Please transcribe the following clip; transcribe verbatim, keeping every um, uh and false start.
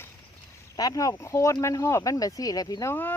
ตัดหอบโคนมันหอบมันแบบซี่แหละพี่น้อง